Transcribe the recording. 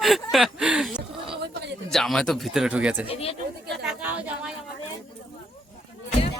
জামাই তো ভিতরে ঢুকেছে।